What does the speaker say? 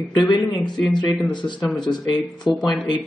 Prevailing exchange rate in the system, which is 4.8.